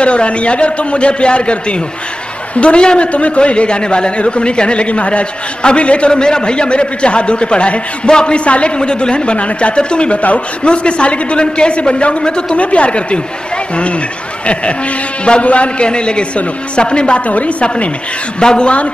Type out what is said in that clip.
करो रानी, अगर तुम मुझे प्यार करती हो दुनिया में तुम्हें कोई ले जाने वाला नहीं। रुक्मिणी कहने लगी महाराज अभी ले चलो, मेरा भैया मेरे पीछे हाथ धो के पड़ा है, वो अपनी साले की मुझे दुल्हन बनाना चाहता है, तुम ही बताओ मैं उसके साले की दुल्हन कैसे बन जाऊंगी, मैं तो तुम्हें प्यार करती हूँ। भगवान कहने लगे सुनो, सपने बातें हो रही सपने में। भगवान।